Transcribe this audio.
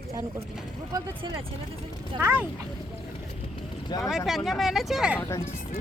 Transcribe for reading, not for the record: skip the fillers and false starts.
চান করবো। গোপাল তো ছেলে, ছেলেদের হাই। বাবাই প্যানজামা এনেছে।